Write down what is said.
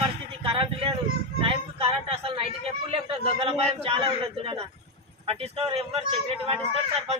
పరిస్థితి కరెంట్ లేదు, టైంకు కరెంట్ అసలు నైట్కి ఎప్పుడు లేకపోతే దొంగల భయం చాలా ఉన్నది చూడన్న. పట్టించుకోరు ఎవ్వరు, సెక్యూరిటీ పట్టించుకోరు, సర్పంచ్.